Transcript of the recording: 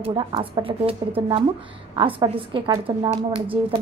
కూడా హాస్పిటల్కే పెడుతున్నాము, హాస్పిటల్స్కే కడుతున్నాము. మన జీవితం.